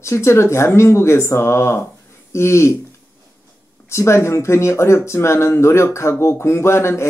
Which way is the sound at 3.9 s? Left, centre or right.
Left.